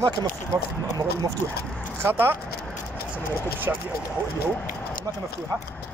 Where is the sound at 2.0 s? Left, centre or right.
Right.